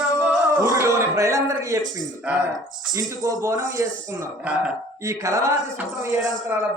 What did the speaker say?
ఊరిలోని ప్రజలందరికీ చెప్పిండు. ఇంటికో బోనం చేసుకున్నారు. ఈ కలవాసి సుతం ఏడంతరాల.